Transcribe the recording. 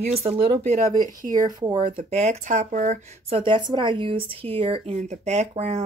Used a little bit of it here for the bag topper. So that's what I used here in the background.